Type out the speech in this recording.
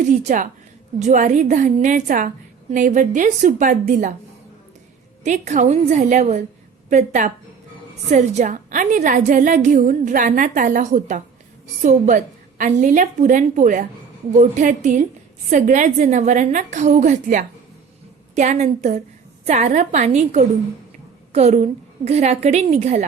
बाजरीच्या ज्वारी धान्याचा नैवेद्य सुपात दिला. ते खाऊन झाल्यावर प्रताप सर्जा आणि राजाला घेऊन रानात आला होता. सोबत आणलेल्या पुरणपोळ्या गोठ्यातील सगळ्या जनावरांना खाऊ घातल्या. त्यानंतर चारा पाणी करून घराकडे निघाला.